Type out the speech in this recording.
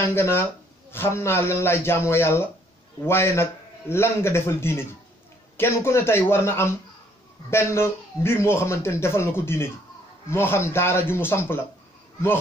Jàng naa, xam naa lan laay jaamoo Yàlla, waaye nag lan nga defal diine ji? Kenn ku ne tey war na am benn mbir moo xamante ni defal na ko diine ji, moo xam daara ju mu samp la, moo.